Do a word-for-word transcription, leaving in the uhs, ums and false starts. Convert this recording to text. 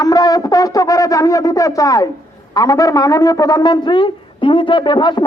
আমরা স্পষ্ট করে জানিয়ে দিতে চাই, আমাদের মাননীয় প্রধানমন্ত্রী তিনি যে বেফাস।